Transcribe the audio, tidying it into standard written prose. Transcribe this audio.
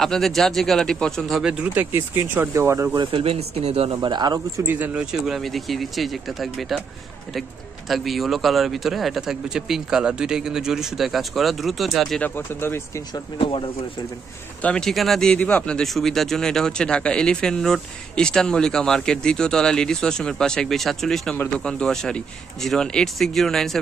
আপনাদের যার যে কালারটি পছন্দ হবে দ্রুত একটি স্ক্রিনশট দিয়ে অর্ডার করে ফেলবেন স্ক্রিনে দেওয়া নাম্বারে। আরও কিছু ডিজাইন রয়েছে, এগুলো আমি দেখিয়ে দিচ্ছি। এই যে একটা থাকবে, এটা থাকবে ইয়েলো কালারের ভিতরে, আর এটা থাকবে হচ্ছে পিঙ্ক কালার। দুইটাই কিন্তু জরি সুতায় কাজ করা। দ্রুত যার যেটা পছন্দ হবে স্ক্রিনশট নিয়ে অর্ডার করে ফেলবেন। তো আমি ঠিকানা দিয়ে দিব আপনাদের সুবিধার জন্য। এটা হচ্ছে Dhaka Elephant Road, Eastern Mallika market, দ্বিতীয় তলা, লেডিস ওয়াশরুমের পাশে 1/47 নম্বর দোকান, দোয়া শাড়ি, 0186097।